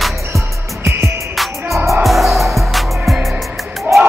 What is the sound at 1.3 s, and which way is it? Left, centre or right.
Music, centre.